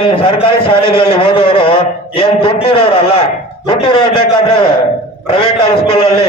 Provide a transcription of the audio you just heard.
ಸರ್ಕಾರಿ ಶಾಲೆಗಳಲ್ಲಿ ಓದೋರು ಏನ್ ದುಡ್ಡಿರೋರಲ್ಲ. ದುಡ್ಡಿರೋರು ಬೇಕಾದ್ರೆ ಪ್ರೈವೇಟ್ ಸ್ಕೂಲಲ್ಲಿ.